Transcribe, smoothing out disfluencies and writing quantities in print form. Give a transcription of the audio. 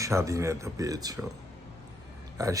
স্বাধীনতা পেয়েছ। আর।